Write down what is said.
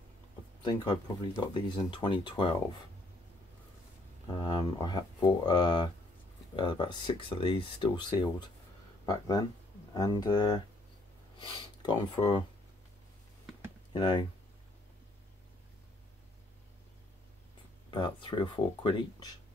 I think I probably got these in 2012. I had bought about 6 of these, still sealed back then, and got them for, you know, about 3 or 4 quid each.